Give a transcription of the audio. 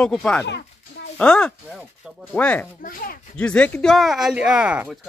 Compadre? Hã? Ué, dizer que deu a...